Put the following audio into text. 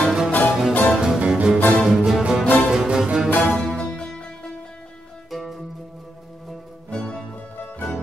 (no speech)